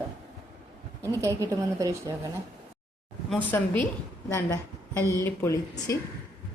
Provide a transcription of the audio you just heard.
ഇനി കൈ കിട്ടുമെന്ന് പരീക്ഷിച്ച് നോക്കണേ. മുസമ്പി ഇതാണ്ട അല്ലി പൊളിച്ച്.